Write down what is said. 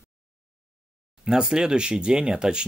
На следующий день, а точнее